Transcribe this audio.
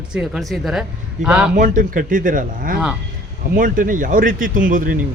ಕಳಿಸಿದ್ದಾರೆ. ಈಗ ಅಮೌಂಟ್ ಕಟ್ಟಿದ್ದೀರಲ್ಲ, ಅಮೌಂಟನ್ನ ಯಾವ ರೀತಿ ತುಂಬಿದ್ರಿ ನೀವು?